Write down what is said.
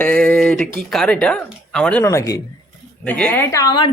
এটা কি কার? এটা আমার জন্য নাকি? দেখি। হ্যাঁ, এটা আমার।